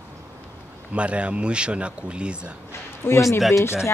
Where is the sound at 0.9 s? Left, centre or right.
Centre.